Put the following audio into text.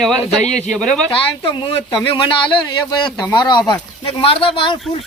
હવે જઈએ છીએ, બરોબર? ટાઈમ તો હું તમે મને આલ્યો ને એ બધા તમારો આભાર, ને મારે તો બહાર ફૂલ.